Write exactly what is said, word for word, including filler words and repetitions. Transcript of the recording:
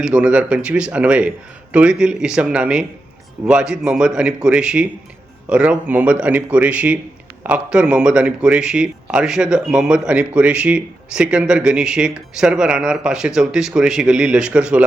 दोन हजार पंचवीस अन्वये टोळीतील इसम नामे वाजिद मोहम्मद अनिफ कुरेशी, रऊफ मोहम्मद अनिफ कुरेशी, अख्तर मोहम्मद अनिफ कुरेशी, अर्शद मोहम्मद अनिफ कुरेशी, सिकंदर गनी शेख, सर्व राहणार पाचशे चौतीस कुरेशी गल्ली, लष्कर, सोलापूर.